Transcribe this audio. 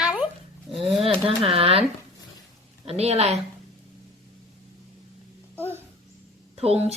เออทหาร อันนี้อะไร ธง